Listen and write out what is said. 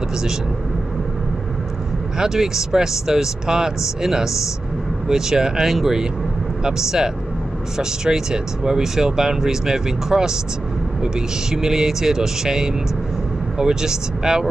Position. How do we express those parts in us which are angry, upset, frustrated, where we feel boundaries may have been crossed, we've been humiliated or shamed, or we're just outright